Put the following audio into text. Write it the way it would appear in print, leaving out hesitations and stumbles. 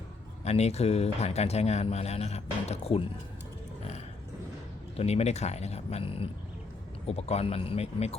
อันนี้คือผ่านการใช้งานมาแล้วนะครับ มันจะขุ่น ตัวนี้ไม่ได้ขายนะครับ มัน อุปกรณ์มันไม่